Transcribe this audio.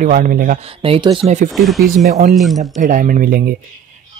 Reward मिलेगा, नहीं तो इसमें 50 रुपीज़ में ओनली 90 डायमंड मिलेंगे।